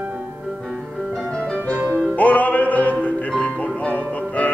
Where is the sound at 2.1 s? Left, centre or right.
Left.